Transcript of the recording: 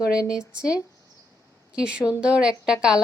করে নিচ্ছি। কি সুন্দর একটা কালার।